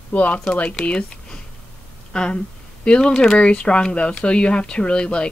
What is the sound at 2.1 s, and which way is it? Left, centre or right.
Speech, centre.